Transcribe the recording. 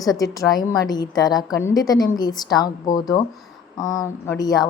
ಸತಿ ಟ್ರೈ ಮಾಡಿ ಈ ಥರ, ಖಂಡಿತ ನಿಮಗೆ ಇಷ್ಟ ಆಗ್ಬೋದು. ನೋಡಿ ಯಾವ.